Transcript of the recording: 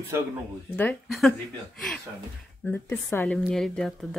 Согнулась. Да? Ребята написали. Написали мне ребята, да.